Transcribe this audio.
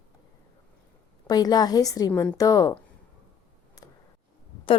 पहिला आहे श्रीमंत. तर.